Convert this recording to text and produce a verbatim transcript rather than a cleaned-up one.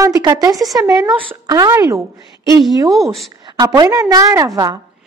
Αντικατέστησε με ενός άλλου, υγιούς, από έναν Άραβα.